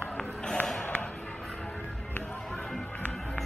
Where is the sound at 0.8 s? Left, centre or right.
Left.